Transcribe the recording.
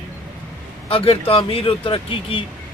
अगर तामीर और तरक्की की।